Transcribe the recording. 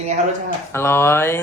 เป็นไงครับรสชาติ อร่อย